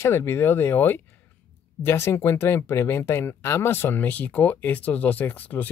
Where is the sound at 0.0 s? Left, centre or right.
Left.